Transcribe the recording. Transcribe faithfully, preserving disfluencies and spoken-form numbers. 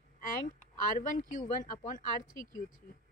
and R one Q one upon R three Q three.